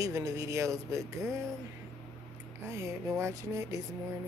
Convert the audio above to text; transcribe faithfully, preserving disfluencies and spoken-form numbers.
Even the videos, but girl, I had been watching that this morning.